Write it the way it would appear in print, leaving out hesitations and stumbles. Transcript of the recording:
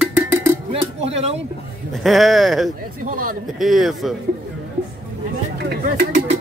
Conhece o Cordeirão? É. É desenrolado. Isso.